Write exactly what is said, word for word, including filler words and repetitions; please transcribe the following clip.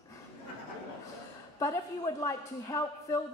But if you would like to help fill